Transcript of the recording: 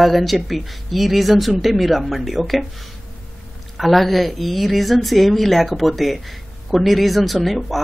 అలాగని చెప్పి ఈ రీజన్స్ ఉంటే మీరు అమ్మండి. ఓకే, అలాగే ఈ రీజన్స్ ఏమీ లేకపోతే కొన్ని రీజన్స్ ఉన్నాయి.